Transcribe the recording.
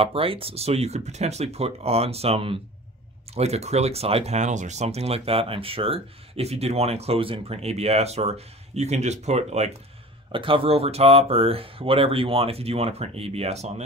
Uprights, so you could potentially put on some like acrylic side panels or something like that, I'm sure, if you did want to enclose and print ABS, or you can just put like a cover over top or whatever you want if you do want to print ABS on this.